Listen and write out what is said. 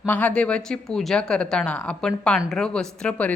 महादेवाची पूजा करताना आपण पांढरं वस्त्र.